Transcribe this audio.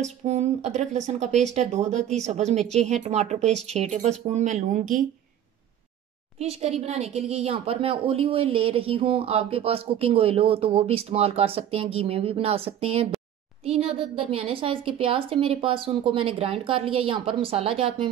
Spoon अदरक लहसुन का पेस्ट है, 2 अदद सब्ज़ मिर्चें हैं, टमाटर paste 6 table spoon मैं लूँगी। फिश करी बनाने के लिए यहाँ पर मैं ओलिव ऑयल ले रही हूँ। आपके पास कुकिंग ऑयल हो तो वो भी इस्तेमाल कर सकते हैं, घी में भी बना सकते हैं। 3 अदद दरमियाने साइज़ के प्याज थे मेरे पास, उनको मैंने ग्राइंड कर लिया। यहाँ पर मसाला जात में।